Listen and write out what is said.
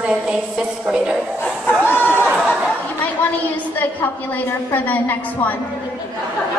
Than a fifth grader. You might want to use the calculator for the next one.